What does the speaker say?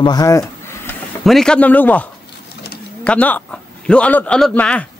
ມາໃຫ້ ມື້ນີ້ກັບນຳລູກບໍ່? ກັບເນາະ ລູກເອົາລົດມາ.